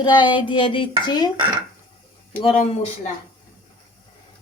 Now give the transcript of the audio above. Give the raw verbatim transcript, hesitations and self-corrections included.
এই দিয়ে দিচ্ছি গরম মশলা।